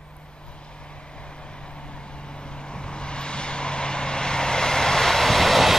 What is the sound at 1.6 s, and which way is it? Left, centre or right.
Vehicle, centre.